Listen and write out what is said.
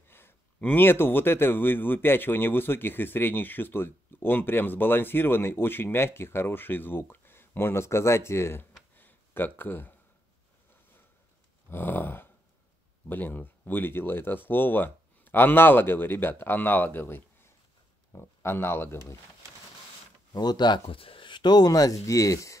Нету вот этого выпячивания высоких и средних частот. Он прям сбалансированный, очень мягкий, хороший звук. Можно сказать, как... Блин, вылетело это слово. Аналоговый, ребят, аналоговый. Аналоговый. Вот так вот. Что у нас здесь?